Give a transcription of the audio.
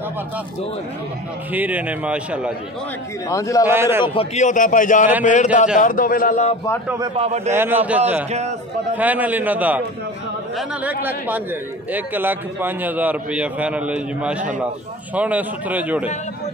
खीरे ने माशाअल्लाह जी। हां जी लाला, मेरे को फक्की होता है भाईजान, पेट दा दर्द होवे लाला, वट होवे पा वड्डे। फाइनल चाचा, फाइनल इन्हां दा फाइनल 1,05,000 है जी। 1,05,000 रुपया फाइनल है जी माशाअल्लाह, सोहने सुथरे जोड़े।